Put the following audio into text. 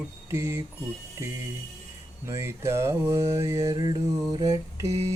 ಕುಟ್ಟಿ ಕುಟ್ಟಿ ನೊಯ್ತಾವ ಎರಡು ರಟ್ಟಿ.